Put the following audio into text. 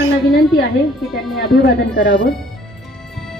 विनंती आहे की त्यांनी अभिवादन करावं.